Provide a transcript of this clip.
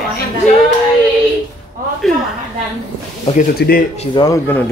Enjoy. Okay, so today she's the one who's gonna do.